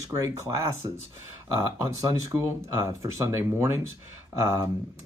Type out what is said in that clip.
Grade classes on Sunday school for Sunday mornings.